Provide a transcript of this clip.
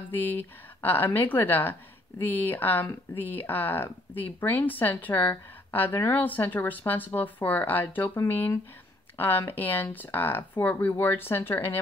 The amygdala, the brain center, the neural center responsible for dopamine and for reward center and